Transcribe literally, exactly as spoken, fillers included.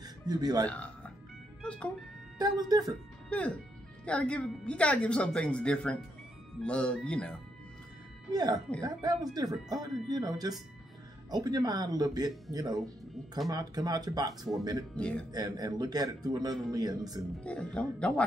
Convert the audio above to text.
You'd be like, Nah, that's cool. That was different. Yeah. You gotta give, you gotta give some things different love, you know. Yeah, yeah, that, that was different. Oh, you know, just open your mind a little bit, you know, come out, come out your box for a minute, and, Yeah. and, and look at it through another lens. And Yeah, don't, don't watch.